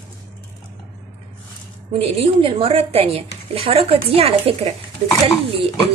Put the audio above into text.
ونقليهم للمرة التانية. الحركة دي على فكرة بتخلي.